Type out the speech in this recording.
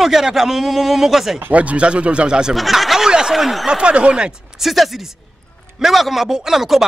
Mo gɛrɛ kora mo kɔ sɛn. Wagyi mi saa sɛ saa asɛm no. Na wo yɛ asɔre ni ma fa the whole night 60 cedis. Me wa kɔ ma bo ɛna me kɔ.